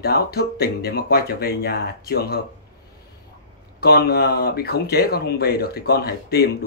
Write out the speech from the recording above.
Táo thức tỉnh để mà quay trở về nhà. Trường hợp con bị khống chế, con không về được thì con hãy tìm đủ.